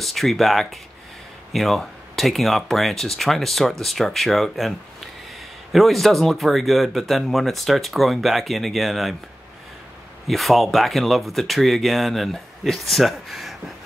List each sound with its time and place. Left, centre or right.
0.0 s speech: centre
10.2 s speech: centre